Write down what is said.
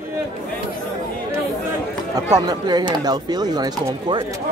A prominent player here in Belfield. He's on his home court.